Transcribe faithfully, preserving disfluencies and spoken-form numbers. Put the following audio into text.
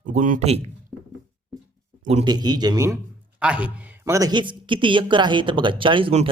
गुंठे गुंठे ही जमीन आहे. मग आता हीच किती एकर आहे? तर बघा, चाळीस गुंठ्या.